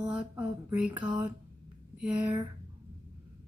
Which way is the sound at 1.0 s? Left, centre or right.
Centre.